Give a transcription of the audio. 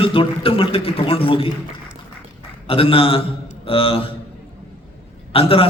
ದೊಡ್ಡ ಮಟ್ಟಕ್ಕೆ ತಗೊಂಡು ಹೋಗಿ ಅದನ್ನ ಅಂತಾರಾಷ್ಟ್ರೀಯ.